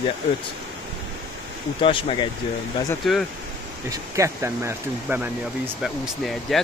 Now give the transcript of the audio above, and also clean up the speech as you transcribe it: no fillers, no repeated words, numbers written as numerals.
Ugye 5 utas, meg egy vezető, és ketten mertünk bemenni a vízbe, úszni egyet.